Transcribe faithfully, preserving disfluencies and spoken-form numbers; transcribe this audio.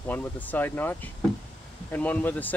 One with a side notch and one with a